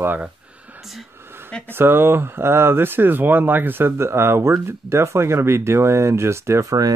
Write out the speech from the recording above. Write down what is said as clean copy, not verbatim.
So, this is one, like I said, we're definitely going to be doing just different.